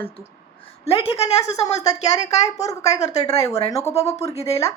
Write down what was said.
तू. लय ठिकाणी असं समजतात की अरे काय पोरग काय करतंय, ड्रायव्हर आहे, नको बाबा पोरगी द्यायला.